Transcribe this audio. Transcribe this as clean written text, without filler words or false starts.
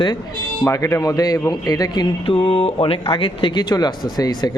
মার্কেটের মধ্যে, এবং এটা কিন্তু অনেক আগের থেকেই চলে আসতেছে এই সাইকেল।